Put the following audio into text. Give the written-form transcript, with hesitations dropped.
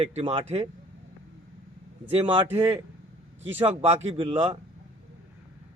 একটি মাঠে, যে মাঠে কৃষক বাকি বিল্লা।